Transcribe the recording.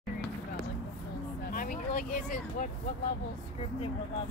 About like the whole setup. I mean, like, is it what level is scripted? What level?